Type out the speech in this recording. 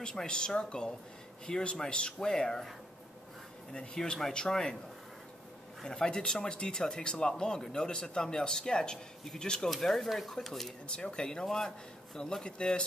Here's my circle, here's my square, and then here's my triangle. And if I did so much detail, it takes a lot longer. Notice a thumbnail sketch, you could just go very, very quickly and say, okay, you know what? I'm going to look at this.